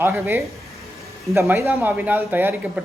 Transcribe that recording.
ஆகவே இந்த மைதா மாவினால் தயாரிக்கப்பட்ட